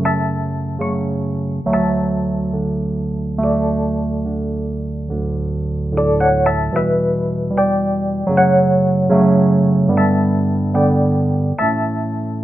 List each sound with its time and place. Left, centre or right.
0.0 s music: centre
1.7 s electric piano: centre
3.3 s music: centre
5.9 s music: centre
8.5 s electric piano: centre